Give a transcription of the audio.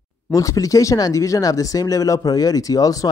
Multiplication and division have the same level of priority also.